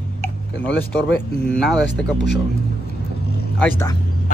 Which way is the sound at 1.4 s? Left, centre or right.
Centre.